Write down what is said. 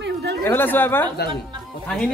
এইফালে চোৱা এবাৰ। হাঁহি।